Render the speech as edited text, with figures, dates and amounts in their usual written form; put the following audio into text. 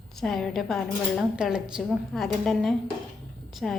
ചായയുടെ പാലും വെള്ളം തിളച്ചു. ആദ്യം തന്നെ ചായ.